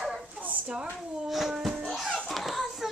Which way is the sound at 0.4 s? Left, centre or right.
Right.